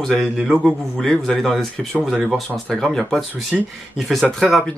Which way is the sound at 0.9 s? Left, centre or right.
Centre.